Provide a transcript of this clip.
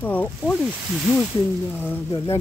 All is used in the land.